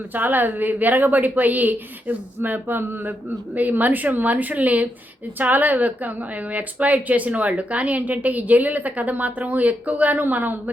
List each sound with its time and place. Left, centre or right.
0.1 s a woman's voice: right